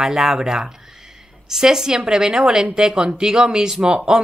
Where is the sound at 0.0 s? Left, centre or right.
Centre.